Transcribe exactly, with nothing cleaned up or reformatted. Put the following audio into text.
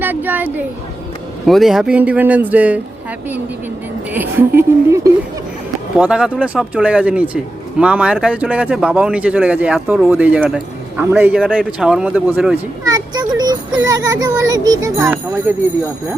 জয় দে। বৌদি, happy Independence Day. Happy Independence Day. পতাকা তুলে সব চলে গেছে নিচে, মা মায়ের কাছে চলে গেছে, বাবাও নিচে চলে গেছে। এত রোদ এই জায়গাটায়। আমরা এই জায়গাটায় একটু ছাওয়ার মধ্যে বসে রয়েছি। বাচ্চাগুলো স্কুলে গেছে বলে দিতে পার। হ্যাঁ, সবাইকে দিয়ে দিও আসলে। হ্যাঁ।